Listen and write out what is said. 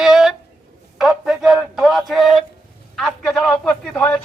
প্রত্যেকের দোয়া চেয়ে আজকে যারা উপস্থিত হয়েছে।